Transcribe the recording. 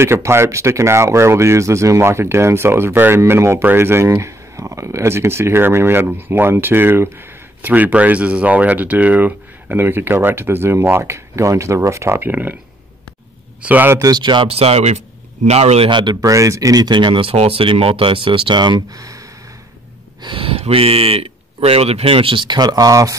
Of pipe sticking out, we're able to use the ZumLok again, so it was very minimal brazing. As you can see here, I mean, we had 1, 2, 3 brazes is all we had to do, and then we could go right to the ZumLok going to the rooftop unit. So out at this job site, we've not really had to braze anything on this whole city multi-system. We were able to pretty much just cut off